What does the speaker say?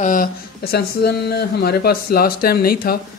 असेंसन हमारे पास last time नहीं था।